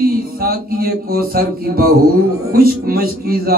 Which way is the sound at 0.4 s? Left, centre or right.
Right.